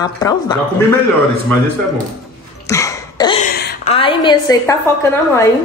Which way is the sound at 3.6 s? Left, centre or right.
Left.